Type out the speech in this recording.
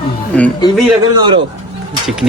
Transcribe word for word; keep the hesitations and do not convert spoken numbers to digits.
E भी रगड़ गौरव. चिकनी.